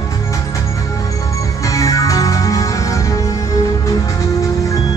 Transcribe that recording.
(no speech)